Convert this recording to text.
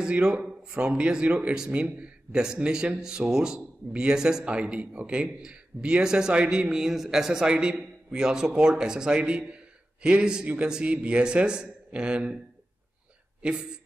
From DS0 it's mean destination source BSSID. Okay, BSSID means SSID, we also called SSID. Here is you can see BSS, and if